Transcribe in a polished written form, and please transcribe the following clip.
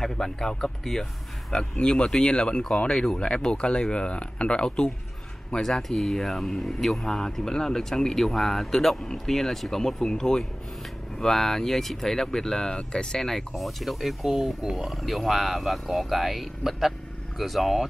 Hai phiên bản cao cấp kia. Và nhưng mà tuy nhiên là vẫn có đầy đủ là Apple CarPlay và Android Auto. Ngoài ra thì điều hòa thì vẫn là được trang bị điều hòa tự động, tuy nhiên là chỉ có một vùng thôi. Và như anh chị thấy, đặc biệt là cái xe này có chế độ eco của điều hòa và có cái bật tắt cửa gió.